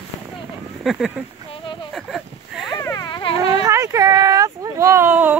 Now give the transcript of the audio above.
Hi, girls. Whoa.